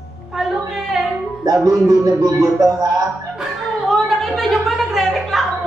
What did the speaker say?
Hello, Ken. Sabi, hindi na video to, ha? Oo, nakita niyo ba nagre-reklamo?